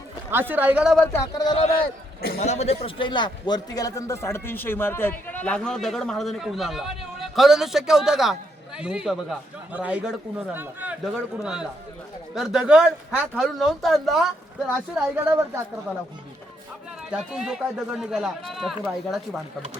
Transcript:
असे रायगडावरती आकार झाला नाही. पण मनामध्ये प्रश्न येईल ना, वरती गेल्यानंतर 350 इमारती आहेत, लागणारा दगड महाराजांनी कुठून आणला? खरं शक्य होता का? नव्हता. बघा, रायगड कुठून आणला, दगड कुठून आणला? तर दगड हा खालून नव्हता आणला, तर अशी रायगडावरती आकार झाला खुदी. त्यातून जो काय दगड निघाला त्यातून रायगडाची बांधकाम केली.